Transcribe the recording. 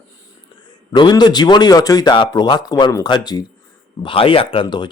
রবীন্দ্র জীবনী রচয়িতা প্রভাত কুমার মুখার্জির ভাই আক্রান্ত হয়েছে।